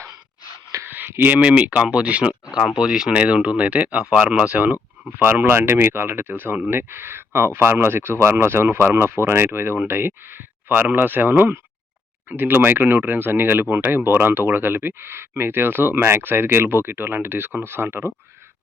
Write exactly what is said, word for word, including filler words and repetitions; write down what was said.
ఏమేమి composition composition అనేది ఉంటుంది అయితే ఆ formula seven formula అంటే మీకు ఆల్రెడీ తెలిసే ఉంటుంది. Formula six, formula seven, formula four అనేటివి అయితే ఉంటాయి. ఫార్ములా సెవెన్ దీంట్లో మైక్రో న్యూట్రియన్స్ అన్నీ కలిపి ఉంటాయి, బోరాన్తో కూడా కలిపి. మీకు తెలుసు, మ్యాక్స్ ఐదు కేలు బోకిటో లాంటివి తీసుకొని వస్తూ ఉంటారు.